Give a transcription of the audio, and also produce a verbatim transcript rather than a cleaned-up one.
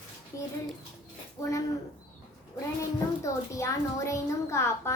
இருள் குணம் உரனென்னும் தோட்டியான் ஓரைந்தும் காப்பான்.